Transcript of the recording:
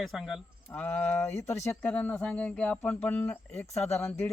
काय सांगाल? इतर शेतकऱ्यांना सांगेन की आपण पण एक साधारण 1.5.